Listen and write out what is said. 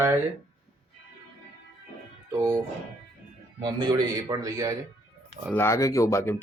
આવ્યા છે, તો મમ્મી જોડે એ પણ લઈ ગયા છે. લાગે કેવું બાકી?